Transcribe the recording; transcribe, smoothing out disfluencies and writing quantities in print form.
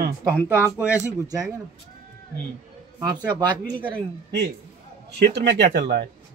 तो हम तो आपको ऐसे ही घुस जाएंगे ना, आपसे अब बात भी नहीं करेंगे। नहीं, क्षेत्र में क्या चल रहा है?